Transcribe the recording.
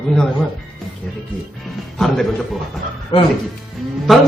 무슨 생각하냐면 이 개새끼 다른 데 면접 보러 갔다. 이 새끼. 다른.